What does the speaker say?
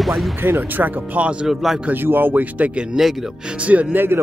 Why you can't attract a positive life? Because you always thinking negative. See, a negative